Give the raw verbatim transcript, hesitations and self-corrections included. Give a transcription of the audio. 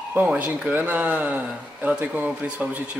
Bom, a gincana, ela tem como principal objetivo